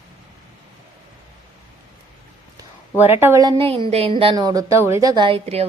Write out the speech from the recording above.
ಹೊರಟವಳನ್ನೇ ಹಿಂದೆಯಿಂದ ನೋಡುತ್ತಾ ಉಳಿದ ಗಾಯತ್ರಿ.